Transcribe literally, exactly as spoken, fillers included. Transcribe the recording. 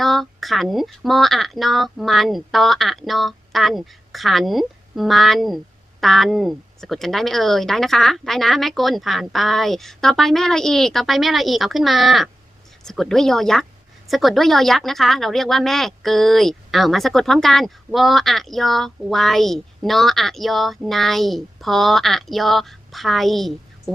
อขัน มอะนอมัน ตออะนอตัน ขัน มัน ตัน สะกดกันได้ไหมเอ่ย ได้นะคะ ได้นะ แม่กลผ่านไป ต่อไปแม่อะไรอีก ต่อไปแม่อะไรอีก เอาขึ้นมา สะกดด้วยยอยักษ์ สะกดด้วยยอยักษ์นะคะ เราเรียกว่าแม่เกยเอามาสะกดพร้อมกัน วอะยอไวนออะยอใน พออะยอไพ